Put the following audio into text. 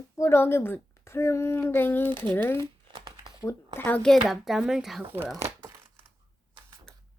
꾸러기 풍뎅이들은 못하게 낮잠을 자고요.